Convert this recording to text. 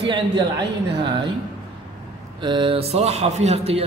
في عندي العينة هاي صراحة فيها.